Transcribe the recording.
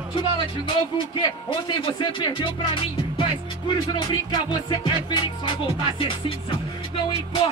Tchulala de novo o quê? Ontem você perdeu pra mim, mas por isso não brinca, você é Fênix, vai voltar a ser cinza. Não importa.